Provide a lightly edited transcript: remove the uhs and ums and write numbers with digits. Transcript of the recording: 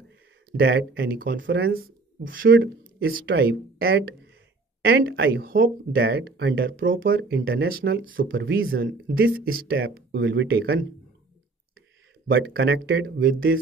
that any conference should strive at, and I hope that under proper international supervision this step will be taken. But connected with this